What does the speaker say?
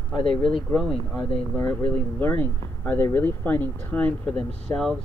Are they really growing? Are they really learning? Are they really finding time for themselves?